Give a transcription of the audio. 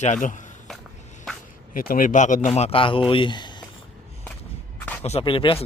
Masyado. Ito may bakod ng mga kahoy. Kung sa Pilipinas,